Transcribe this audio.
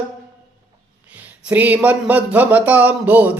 శ్రీమన్మధ్వమతాంబోధ.